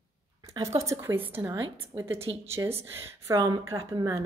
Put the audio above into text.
I've got a quiz tonight with the teachers from Clapham Manor.